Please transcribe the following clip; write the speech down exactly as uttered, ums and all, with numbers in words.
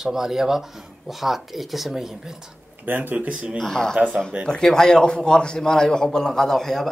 Soomaaliyaba waxaa ay ka saman yihiin beenta. Beenta way ka siman yihiin, taasaan been. Markii maxaa yeelay qof markuu halkaas imaanayo wuxuu ballan qaadaa waxyaaba.